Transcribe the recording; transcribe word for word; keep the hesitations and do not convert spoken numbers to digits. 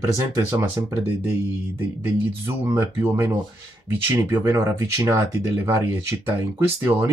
Presenta insomma sempre dei, dei, dei, degli zoom più o meno vicini, più o meno ravvicinati delle varie città in questione.